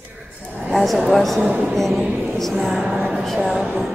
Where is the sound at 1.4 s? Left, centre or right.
Right.